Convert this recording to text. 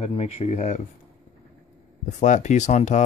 Go ahead and make sure you have the flat piece on top.